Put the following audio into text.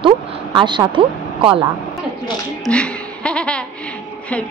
আর সাথে কলা।